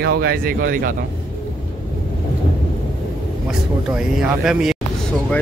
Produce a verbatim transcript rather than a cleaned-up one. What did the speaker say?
दिखाओ गाइस, एक और दिखाता हूँ। मस्त फोटो आई यहाँ पे। हम ये सो।